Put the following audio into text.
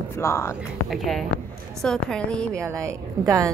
Vlog. Okay. So currently we are like done.